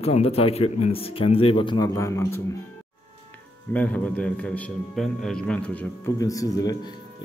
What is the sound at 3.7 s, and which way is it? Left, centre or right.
A man's voice, centre.